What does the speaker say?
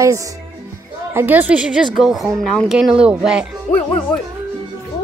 Guys, I guess we should just go home now. I'm getting a little wet. Wait, wait, wait.